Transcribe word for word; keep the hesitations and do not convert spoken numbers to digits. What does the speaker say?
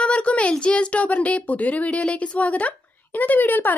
എല്ലാവർക്കും L G S ടോപ്പറിന്റെ പുതിയൊരു വീഡിയോയിലേക്ക് സ്വാഗതം. ഇന്നത്തെ വീഡിയോയിൽ.